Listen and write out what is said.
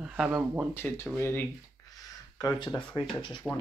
I haven't wanted to really go to the fridge. I just want.